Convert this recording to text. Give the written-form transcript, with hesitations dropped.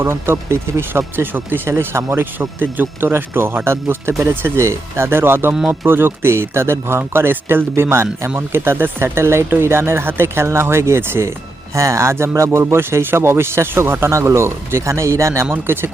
বলুন তো, পৃথিবীর সবচেয়ে শক্তিশালী সামরিক শক্তি যুক্তরাষ্ট্র হঠাৎ বুঝতে পেরেছে যে তাদের অদম্য প্রযুক্তি, তাদের ভয়ঙ্কর স্টেলথ বিমান, এমনকি তাদের স্যাটেলাইটও ইরানের হাতে খেলনা হয়ে গিয়েছে। হ্যাঁ, আজ আমরা বলবো সেই সব অবিশ্বাস্য ঘটনাগুলো যেখানে ইরান এমন কিছু